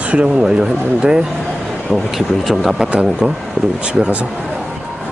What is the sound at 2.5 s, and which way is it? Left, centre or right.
Speech, centre.